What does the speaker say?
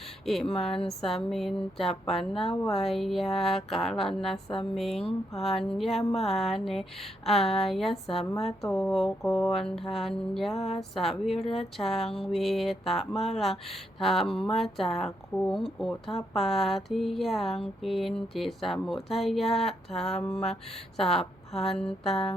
Imasmiñca pana veyyākaraṇasmiṃ bhaññamāne āyasmato Koṇḍaññassa virajaṃ vītamalaṃ dhammacakkhuṃ udapādi: yaṅkiñci samudayadhammaṃ sabbantaṃ.